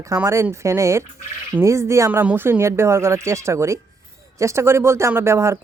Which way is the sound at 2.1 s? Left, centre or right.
Right.